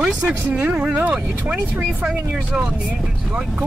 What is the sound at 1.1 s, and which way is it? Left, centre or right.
Speech, centre.